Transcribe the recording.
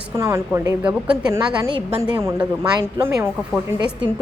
చేసుకున్నాం అనుకోండి, గబుక్కుని తిన్నా కానీ ఇబ్బంది ఏమి ఉండదు. మా ఇంట్లో మేము ఒక 14 డేస్ తింటూ.